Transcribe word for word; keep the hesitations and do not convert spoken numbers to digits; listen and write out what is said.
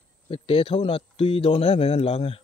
Te tho na tui dawn em em an lang e.